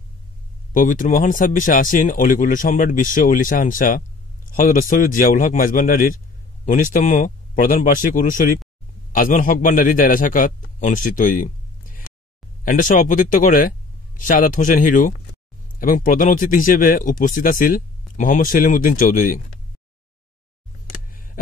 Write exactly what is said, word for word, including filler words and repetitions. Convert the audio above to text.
পবিত্র মহান ছাব্বিশে আশ্বিন অলিকুলের সম্রাট বিশ্ব অলি শাহানশাহ হযরত সৈয়দ জিয়াউল হক মাইজভান্ডারীর উনিশতম প্রধান বার্ষিক উরুস শরীফ আজমান হক ভান্ডারী দায়রা শাখাত অনুষ্ঠিত হই। এন্ডে সভাপতিত্ব করে শাহাদাত হোসেন হিরু এবং প্রধান অতিথি হিসেবে উপস্থিত আছিল মোহাম্মদ সেলিম উদ্দিন চৌধুরী।